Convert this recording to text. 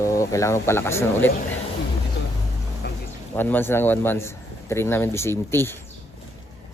So, kailangan magpalakas na ulit. 1 month lang, 1 month. Train namin BCMT.